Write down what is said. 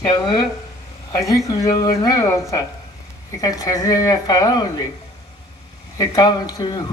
त्यामुळं अधिक विलंब न होता एका ठरलेल्या काळामध्ये हे काम तुम्ही.